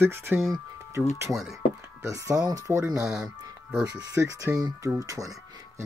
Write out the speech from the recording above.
16 through 20. That's Psalms 49, verses 16 through 20.